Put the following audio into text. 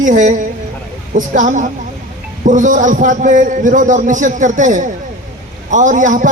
है, उसका हम पुरजोर अल्फाज में विरोध और निषेध करते हैं। और यहाँ पर।